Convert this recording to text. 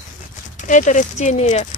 Это растение.